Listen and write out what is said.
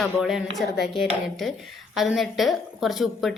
സബോളയാണ് ചെറുതാക്കി അരിഞ്ഞിട്ട് അത് നിട്ട് കുറച്ച് ഉപ്പിട്ട്.